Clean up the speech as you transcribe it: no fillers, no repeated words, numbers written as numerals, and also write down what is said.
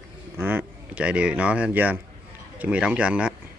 Đó, chạy đều nó lên trên, chuẩn bị đóng cho anh đó.